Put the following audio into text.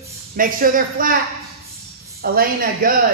Make sure they're flat. Elena, good.